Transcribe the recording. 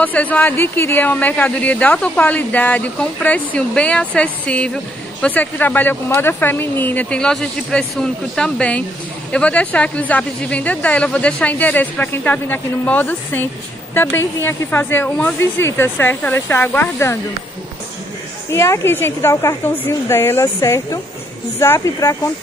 Vocês vão adquirir uma mercadoria de alta qualidade, com um precinho bem acessível. Você que trabalha com moda feminina, tem lojas de preço único também. Eu vou deixar aqui os zaps de venda dela, vou deixar endereço para quem tá vindo aqui no Moda Center. Também vim aqui fazer uma visita, certo? Ela está aguardando. E aqui, gente, dá o cartãozinho dela, certo? Zap para contato.